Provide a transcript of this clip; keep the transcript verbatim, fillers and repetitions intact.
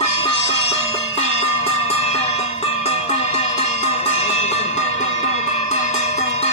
(no speech)